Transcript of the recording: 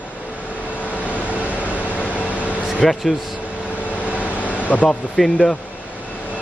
Scratches above the fender.